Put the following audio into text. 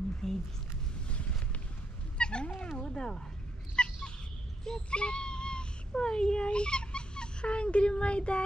Babies. Ah, udało. Yep. Oj, oj. Hungry, my.